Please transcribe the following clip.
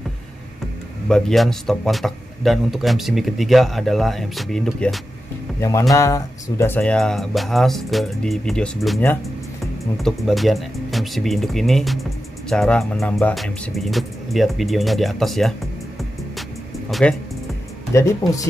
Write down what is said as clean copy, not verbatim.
bagian stop kontak. Dan untuk MCB ketiga adalah MCB induk ya, yang mana sudah saya bahas di video sebelumnya. Untuk bagian MCB induk ini, cara menambah MCB induk, lihat videonya di atas ya. Oke, jadi fungsi